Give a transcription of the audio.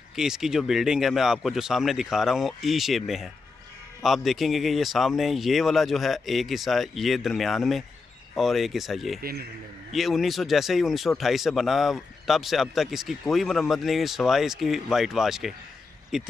कि इसकी जो बिल्डिंग है, मैं आपको जो सामने दिखा रहा हूँ, वो ई शेप में है। आप देखेंगे कि ये सामने ये वाला जो है एक हिस्सा, ये दरमियान में और एक हिस्सा ये 1900 जैसे ही 1928 से बना तब से अब तक इसकी कोई मरम्मत नहीं हुई सिवाय इसकी वाइट वाश के।